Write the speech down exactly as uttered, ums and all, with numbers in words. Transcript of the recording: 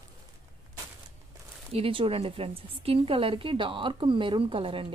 ఇది చూడండి friends, skin కలర్కి dark maroon colour అండి.